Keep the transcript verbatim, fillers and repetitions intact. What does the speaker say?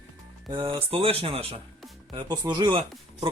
Е, Столешня наша е, послужила.